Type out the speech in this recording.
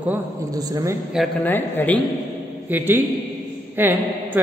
को एक दूसरे में ऐड करना है, एडिंग 80 and.